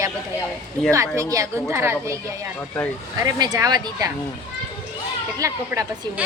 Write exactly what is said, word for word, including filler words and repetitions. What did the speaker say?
બધા હવે ટૂંકા થઈ ગયા, ગંધારા થઈ ગયા યાર. અરે મેં જાવા દીધા. કેટલા કપડા પછી હોય.